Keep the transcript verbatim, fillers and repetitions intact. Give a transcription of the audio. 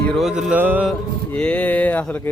ఈ రోజుల్లో ఏ అసలు.